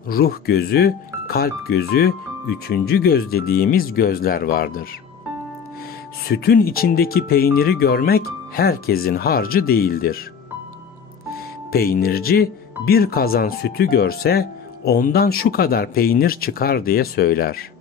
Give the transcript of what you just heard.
Ruh gözü, kalp gözü, üçüncü göz dediğimiz gözler vardır. Sütün içindeki peyniri görmek herkesin harcı değildir. Peynirci bir kazan sütü görse ondan şu kadar peynir çıkar diye söyler.